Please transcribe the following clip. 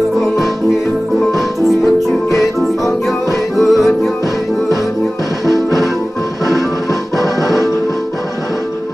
Just what you get on your word.